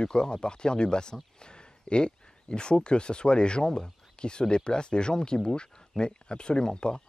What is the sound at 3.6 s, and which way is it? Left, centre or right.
Speech, centre.